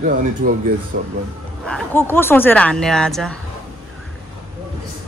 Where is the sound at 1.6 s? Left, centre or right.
Centre.